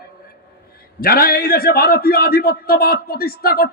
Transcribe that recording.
যারা এই দেশে ভারতীয় আধিপত্যবাদ প্রতিষ্ঠা করতে।